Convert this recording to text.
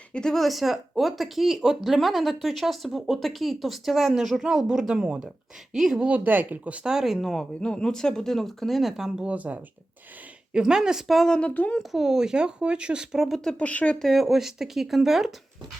І дивилася, от такий, от для мене на той час це був отакий товстеленний журнал «Бурда мода». Їх було декілька, старий, новий. Ну, це будинок тканини, там було завжди. І в мене спало на думку, я хочу спробувати пошити ось такий конверт.